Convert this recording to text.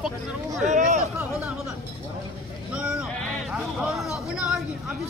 Fuck is it over? Hold on, hold on. No. We're not arguing. I'm just.